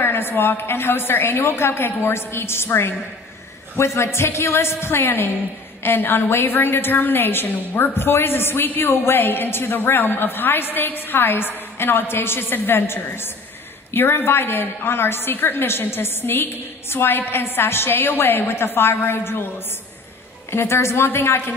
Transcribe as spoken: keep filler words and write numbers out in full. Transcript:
Awareness Walk and host their annual Cupcake Wars each spring. With meticulous planning and unwavering determination, we're poised to sweep you away into the realm of high-stakes heists and audacious adventures. You're invited on our secret mission to sneak, swipe, and sashay away with the Five Royal Jewels. And if there's one thing I can